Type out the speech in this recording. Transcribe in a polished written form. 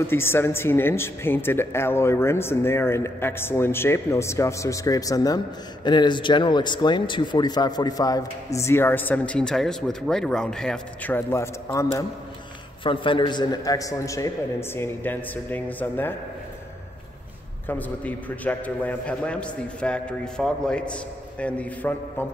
With the 17-inch painted alloy rims, and they are in excellent shape, no scuffs or scrapes on them. And it is General Exclaim 245/45 ZR17 tires with right around half the tread left on them. Front fender's in excellent shape. I didn't see any dents or dings on that. Comes with the projector lamp headlamps, the factory fog lights, and the front bumper.